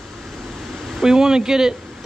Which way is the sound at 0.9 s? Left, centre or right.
Centre.